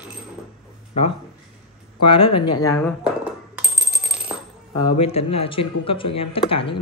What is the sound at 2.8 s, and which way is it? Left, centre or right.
Coin, centre.